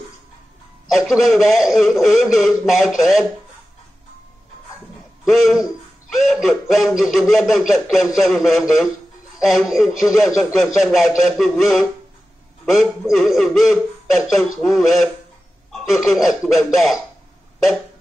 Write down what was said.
Ashwagandha in old age might have been saved from the development of cancer in old age, and incidence of cancer might have been low in those persons who have taken ashwagandha. But